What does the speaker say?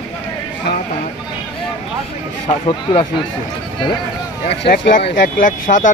7 8। 70 80 উঠছে। তাহলে 1 লাখ 1 লাখ 7 8।